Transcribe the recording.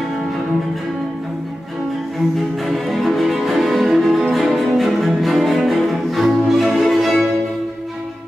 (no speech)